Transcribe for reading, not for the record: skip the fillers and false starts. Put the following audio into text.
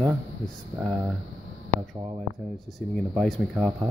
This our trial antenna is just sitting in a basement car park.